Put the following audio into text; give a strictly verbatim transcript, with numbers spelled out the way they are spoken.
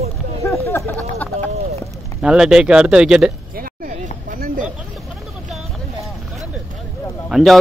நல்ல டேக். அடுத்த விக்கெட்டு. அஞ்சாவது.